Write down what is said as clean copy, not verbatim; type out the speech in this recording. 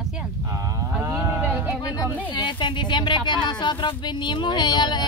Ah. Allí vive el hijo mío. En diciembre que nosotros vinimos, ella.